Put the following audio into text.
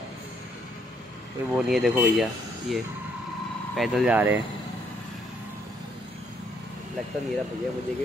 कोई वो नहीं है। देखो भैया ये पैदल जा रहे हैं, लगता नहीं रहा भैया मुझे कि।